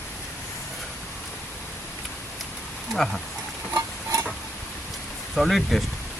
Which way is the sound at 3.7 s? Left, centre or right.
Right.